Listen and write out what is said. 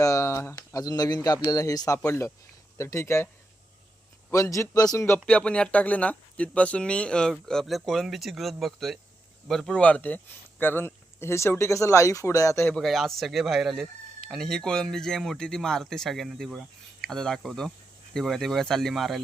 अजून नवीन का आपल्याला हे सापडलं तर ठीक आहे. पण जिथपासून गप्पी आपण यात टाकले ना, तिथपासून मी आपल्या कोळंबीची ग्रोथ बघतोय, भरपूर वाढते. कारण हे शेवटी कसं लाईव्ह फूड आहे. आता हे बघा, आज सगळे बाहेर आलेत आणि ही कोळंबी जी आहे मोठी ती मारते सगळ्यांना. ती बघा, आता दाखवतो. ते बघा, ते बघा, चालली मारायला.